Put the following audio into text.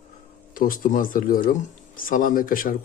Tostumu hazırlıyorum. Salam ve kaşar.